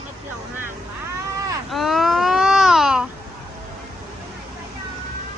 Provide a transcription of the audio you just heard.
มาเที่ยวห้างวะ อ๋อ